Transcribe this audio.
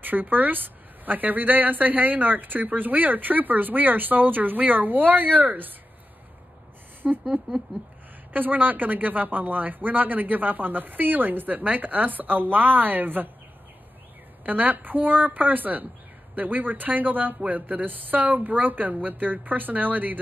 Troopers. Like every day I say, hey, NARC troopers, we are troopers, we are soldiers, we are warriors. Because we're not going to give up on life. We're not going to give up on the feelings that make us alive. And that poor person that we were tangled up with that is so broken with their personality